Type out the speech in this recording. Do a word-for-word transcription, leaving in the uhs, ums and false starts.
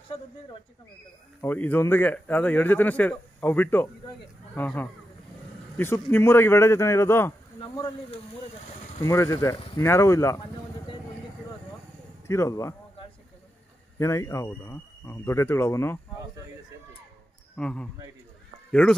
ಇದೊಂದಿಗೆ ಯಾವುದೋ ಎರಡು ಜೊತೆನೂ ಸೇರಿ ಅವು ಬಿಟ್ಟು. ಹಾಂ ಹಾಂ. ಈ ಸುತ್ತ ನಿಮ್ಮೂರಾಗ ಇವೆರಡೇ ಜೊತೆನೇ ಇರೋದು? ನಮ್ಮೂರಲ್ಲಿ ಮೂರೇ ಜೊತೆ. ನಿಮ್ಮೂರೇ ಜೊತೆ, ಇನ್ಯಾರೂ ಇಲ್ಲ? ತೀರೋದ್ವಾ? ಏನಾಗಿ? ಹೌದಾ? ಹಾಂ, ದೊಡ್ಡ ಎತ್ತುಗಳು ಅವನು. ಹಾಂ ಹಾಂ. ಎರಡು.